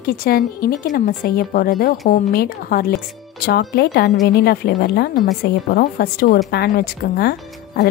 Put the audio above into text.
Kitchen. இன்றைக்கி நம்ம செய்ய போகிறது homemade Horlicks chocolate and vanilla ஃப்ளேவர்லாம் நம்ம செய்ய போகிறோம். ஃபஸ்ட்டு ஒரு பேன் வச்சுக்கோங்க. அதில்